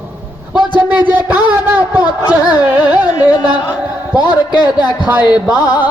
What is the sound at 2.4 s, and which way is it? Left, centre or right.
Carnatic music, left.